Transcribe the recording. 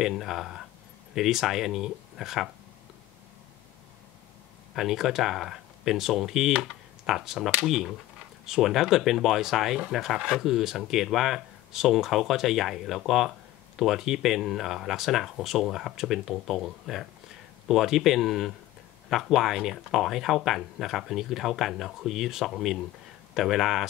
เป็น lady size อันนี้นะครับ อันนี้ก็จะเป็นทรงที่ตัดสำหรับผู้หญิง ส่วนถ้าเกิดเป็น boy size นะครับ ก็คือสังเกตว่าทรงเขาก็จะใหญ่แล้วก็ตัวที่เป็นลักษณะของทรงครับจะเป็นตรงๆนะตัวที่เป็น lug wide เนี่ยต่อให้เท่ากันนะครับ อันนี้คือเท่ากันเนาะคือ 22 มิล แต่เวลา